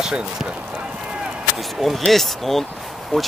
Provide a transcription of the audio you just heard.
Отношений, скажем так. То есть он есть, но он очень.